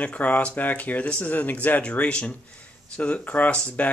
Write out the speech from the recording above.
Across back here. This is an exaggeration. So the cross is back.